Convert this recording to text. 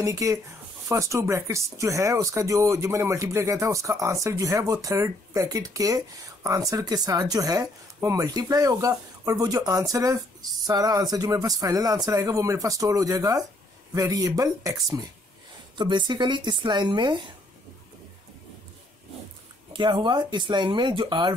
यानी कि first two brackets जो है उसका जो मैंने मल्टीप्लाई किया था उसका आंसर जो है वो थर्ड ब्रैकेट के आंसर के साथ जो है वो मल्टीप्लाई होगा, और वो जो आंसर है सारा आंसर जो मेरे पास फाइनल आंसर आएगा वो मेरे पास स्टोर हो जाएगा वेरिएबल x में। तो बेसिकली इस लाइन में क्या हुआ, इस लाइन में जो आर